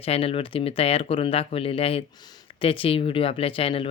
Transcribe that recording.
चॅनलवरती मी तयार करून दाखवलेले आहेत, त्याचेही व्हिडिओ आपल्या चॅनलवर.